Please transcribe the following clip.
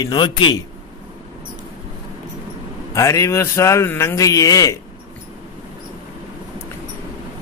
நோக்கி, அறிவுசால் நங்கையே,